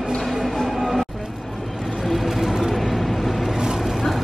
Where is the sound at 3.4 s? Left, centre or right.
Centre.